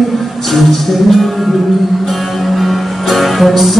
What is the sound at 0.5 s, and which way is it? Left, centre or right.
Speech, centre.